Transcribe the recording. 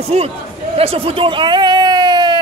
Voet. Kijk zijn voet door. Aê!